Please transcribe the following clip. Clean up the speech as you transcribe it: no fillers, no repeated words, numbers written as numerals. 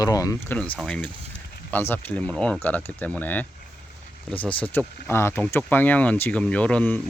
이런 그런 상황입니다. 반사필름을 오늘 깔았기 때문에. 그래서 동쪽 방향은 지금 요런.